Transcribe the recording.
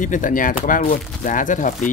Ship lên tận nhà cho các bác luôn, giá rất hợp lý.